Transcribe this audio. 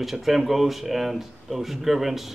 Which a tram goes and those currents.